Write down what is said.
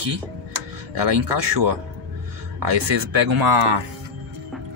Aqui, ela encaixou, ó. Aí vocês pegam uma.